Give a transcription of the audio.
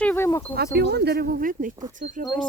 І вимокло. А піон деревовидний, то це вже весь.